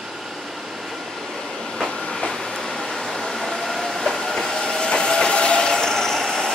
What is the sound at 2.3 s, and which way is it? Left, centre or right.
Train, centre.